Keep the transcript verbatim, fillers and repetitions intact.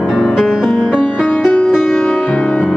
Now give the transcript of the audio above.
(no speech)